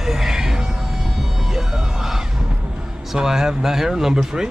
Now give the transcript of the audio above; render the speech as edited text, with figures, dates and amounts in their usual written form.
Yeah. So I have that here, number 3.